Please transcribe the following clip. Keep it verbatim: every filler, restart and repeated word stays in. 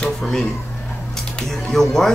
For me. Yeah, yo, why?